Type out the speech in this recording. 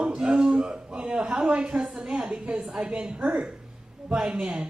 Do, you know, how do I trust a man? Because I've been hurt by men.